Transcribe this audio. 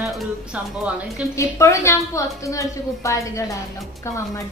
ഒരു സംഭവമാണ്. എനിക്ക് ഇപ്പോഴും ഞാൻ പുറത്തുനിന്ന് മേടിച്ച് കുപ്പായ അധികം ഇടാറില്ല, ഒക്കെ മമ്മ.